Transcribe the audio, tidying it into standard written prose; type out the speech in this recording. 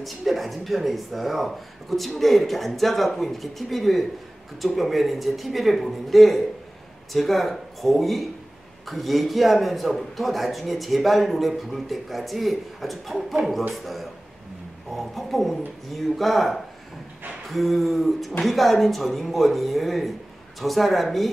침대 맞은편에 있어요. 그 침대에 이렇게 앉아갖고 이렇게 TV를 그쪽 벽면에 이제 TV를 보는데 제가 거의 그 얘기하면서부터 나중에 제발 노래 부를 때까지 아주 펑펑 울었어요. 펑펑 운 이유가 그 우리가 아는 전인권을 저 사람이.